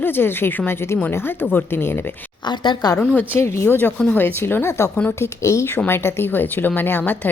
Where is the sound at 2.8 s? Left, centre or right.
Left.